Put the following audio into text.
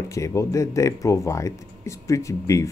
Cable that they provide is pretty beefy.